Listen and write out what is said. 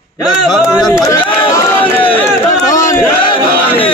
पूरा घर परिवार।